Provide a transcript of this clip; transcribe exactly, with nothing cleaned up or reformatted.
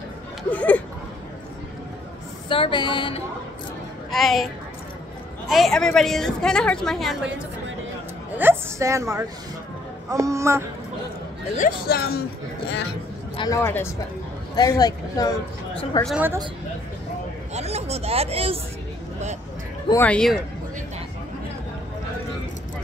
Serving. Hey. Hey, everybody, this kind of hurts my hand, but it's okay. Is this Sandmark? Um, is this, um, yeah, I don't know what it is, but there's like some, some person with us. I don't know who that is, but. Who are you? Who is that?